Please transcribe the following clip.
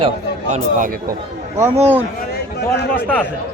আগে কম। কেমন? 10 বস্তা আছে।